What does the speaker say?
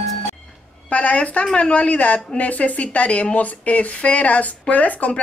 Para esta manualidad necesitaremos esferas. Puedes comprar